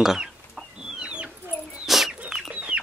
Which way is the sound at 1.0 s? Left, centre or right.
Right.